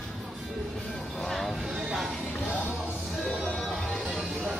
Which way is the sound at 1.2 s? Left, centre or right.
Centre.